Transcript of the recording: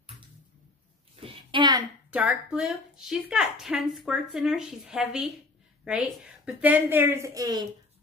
And dark blue, she's got 10 squirts in her. She's heavy, right? But then there's a